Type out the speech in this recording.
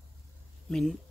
من.